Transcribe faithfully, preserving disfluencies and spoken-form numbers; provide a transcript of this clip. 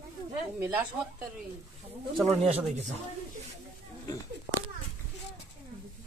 চলো নিয়ে আসো দেখেছো।